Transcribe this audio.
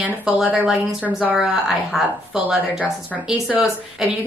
And faux leather leggings from Zara. I have faux leather dresses from ASOS. If you